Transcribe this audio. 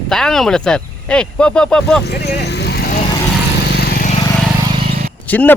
தாங்க முடியல சார். ஏய் போ போ போ போ. சின்ன.